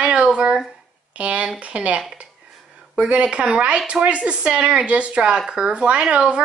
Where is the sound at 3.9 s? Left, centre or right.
Centre.